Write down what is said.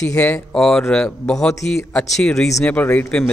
है और बहुत ही अच्छी रीज़नेबल रेट पे।